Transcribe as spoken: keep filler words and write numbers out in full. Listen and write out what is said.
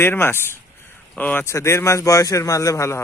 দেড় মাস। ও আচ্ছা, দেড় মাস বয়সের মারলে ভালো হবে।